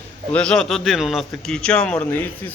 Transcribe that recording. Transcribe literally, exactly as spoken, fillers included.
Лежать один у нас такий чаморний, і ці.